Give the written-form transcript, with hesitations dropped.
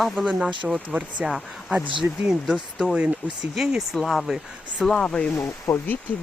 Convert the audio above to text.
Славили нашого Творця, адже Він достоїн усієї слави, слава йому по віки.